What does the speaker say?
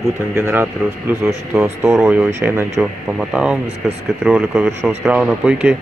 Būtent generatoriaus pliuso šito storojo išeinančio pamatavom, viskas 14 viršaus krauna puikiai.